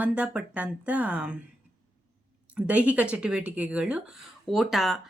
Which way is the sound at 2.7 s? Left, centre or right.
Right.